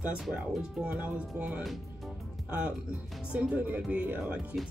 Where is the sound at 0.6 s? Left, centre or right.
Centre.